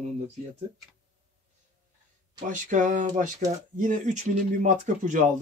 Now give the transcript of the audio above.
Bunun da fiyatı. Başka yine 3 milim bir matkap ucu aldım.